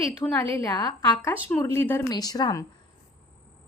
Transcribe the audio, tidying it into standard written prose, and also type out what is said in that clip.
येथून आलेल्या आकाश मुरलीधर मेश्राम.